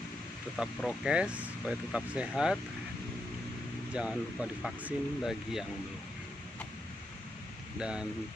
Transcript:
Tetap prokes supaya tetap sehat. Jangan lupa divaksin bagi yang belum. Dan